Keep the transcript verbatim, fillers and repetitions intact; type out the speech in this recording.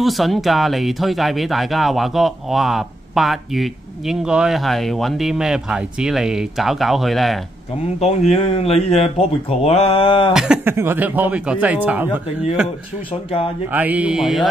筍價嚟推介俾大家。華哥，哇！八月應該係揾啲咩牌子嚟搞搞佢呢？咁當然你隻 Popico 啦，我隻 Popico 真係慘。一定要超筍價益係。